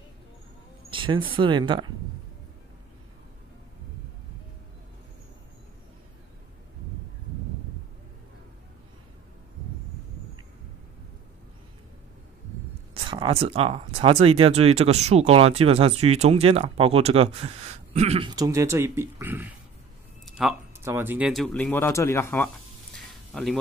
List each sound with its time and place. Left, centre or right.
0.8 s speech: centre
12.9 s speech: centre
22.9 s a sound: centre